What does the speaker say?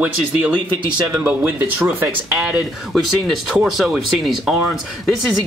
Which is the Elite 57, but with the TrueFX added. We've seen this torso. We've seen these arms. This is